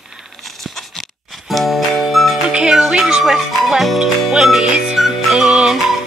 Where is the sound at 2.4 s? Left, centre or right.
Centre.